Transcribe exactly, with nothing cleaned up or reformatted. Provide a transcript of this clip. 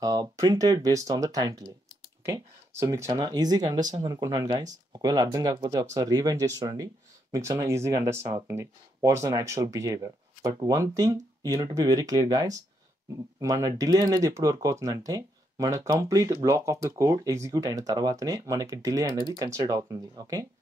printed based on the time delay. Okay, so మీకు చాలా ఈజీగా అండర్స్టాండ్ అనుకుంటున్నాను గైస్. ఒకవేళ అర్థం కాకపోతే ఒకసారి రీవైండ్ చేసి చూడండి, మీకు చాలా ఈజీగా అండర్స్టాండ్ అవుతుంది what's an actual behavior. But one thing you need to be very clear guys, మన డిలే అనేది ఎప్పుడు వర్క్ అవుతుందంటే మన complete block of the code execute అయిన తర్వాతనే మనకి డిలే అనేది కన్సిడర్ అవుతుంది. ఓకే.